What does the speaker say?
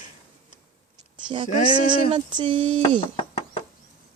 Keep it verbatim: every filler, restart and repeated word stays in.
지아 꽃씨 심었지.